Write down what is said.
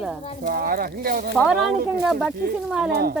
ఆ రకంగా పౌరాణికంగా భక్తి సినిమాలు ఎంత.